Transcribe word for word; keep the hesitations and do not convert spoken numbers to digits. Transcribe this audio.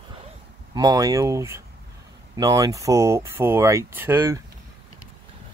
Miles nine four four eight two.